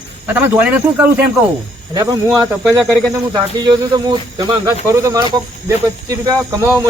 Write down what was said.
પણ તમે જોડીને શું કરવું છે એમ કહું? એટલે પણ હું આ તપસ્યા કરી કરીને હું થાકી ગયો છું, તો હું તમારા અંગાત ફરું તો મારા કોઈક 2-25 રૂપિયા કમાવા.